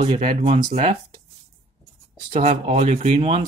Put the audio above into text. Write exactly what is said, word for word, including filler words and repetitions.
Your red ones left. Still have all your green ones.